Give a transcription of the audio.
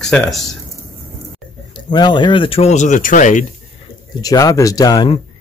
Success. Well, here are the tools of the trade. The job is done.